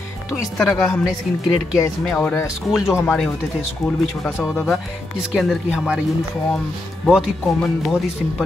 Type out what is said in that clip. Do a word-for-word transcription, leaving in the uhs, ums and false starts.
तो इस तरह का हमने सीन क्रिएट किया इसमें। और स्कूल जो हमारे होते थे, स्कूल भी छोटा सा होता था, जिसके अंदर की हमारे यूनिफॉर्म बहुत ही कॉमन, बहुत ही सिंपल।